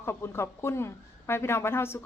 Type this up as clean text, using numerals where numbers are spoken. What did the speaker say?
ขอบคุณขอบคุณพ่อแม่พี่น้องบ้านเฮาสุ